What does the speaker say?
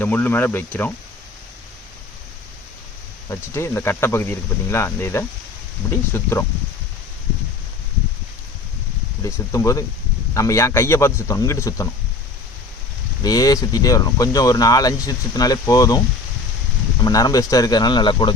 இந்த முள் மேலே இப்படி வைக்கிறோம். வச்சுட்டு இந்த கட்டை பகுதி இருக்குது பார்த்தீங்களா, இந்த இதை இப்படி சுற்றுறோம். இப்படி சுற்றும் போது நம்ம ஏன் கையை பார்த்து சுற்றணும், இங்கிட்டு சுற்றணும். இப்படியே சுற்றிட்டே வரணும். கொஞ்சம் ஒரு 4-5 சுற்றினாலே போதும். நம்ம நரம்பு எக்ஸ்ட்ரா இருக்கிறதுனால நல்லா கூட.